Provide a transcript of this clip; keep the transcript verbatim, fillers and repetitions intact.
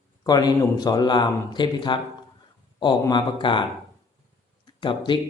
กรณีหนุ่มศรรามเทพพิทักษ์ ออกมาประกาศ กับติ๊ก